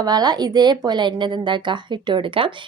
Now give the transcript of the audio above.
സവാള ഇതേപോലെ അരിഞ്ഞത് എന്താക്കുക, ഇട്ട് കൊടുക്കാം.